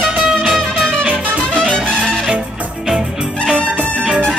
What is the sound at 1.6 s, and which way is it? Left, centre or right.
Music, centre.